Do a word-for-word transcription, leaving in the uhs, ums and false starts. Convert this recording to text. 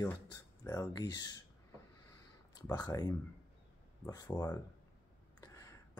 להיות, להרגיש בחיים, בפועל.